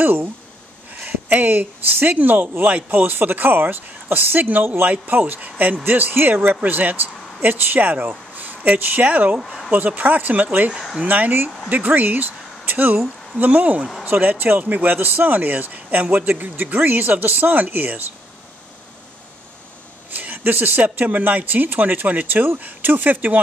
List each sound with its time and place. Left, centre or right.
0.0 s speech: right
9.4 s speech: centre
9.7 s speech: right
14.0 s speech: right
20.2 s speech: right